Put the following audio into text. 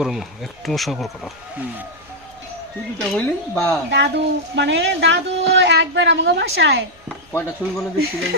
একটু সবর করো। ছবিটা হইলেই বা দাদু মানে দাদু একবার আমাকে বাসায় কয়টা ছবি বলে দেখছিলেন?